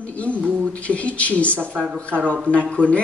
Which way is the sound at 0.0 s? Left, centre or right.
Left.